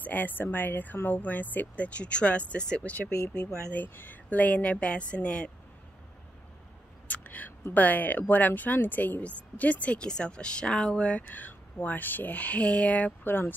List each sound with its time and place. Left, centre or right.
0.0 s speech: left
3.7 s speech: left
7.1 s whispering: left
7.7 s speech: left
11.2 s speech: left
13.2 s speech: left